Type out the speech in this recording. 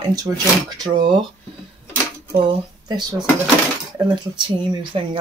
Into a junk drawer. But this was a little Temu thing.